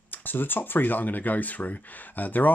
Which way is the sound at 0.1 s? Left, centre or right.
Left.